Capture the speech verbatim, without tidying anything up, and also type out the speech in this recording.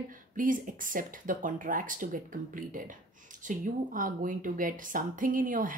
Please accept the contracts to get completed. So you are going to get something in your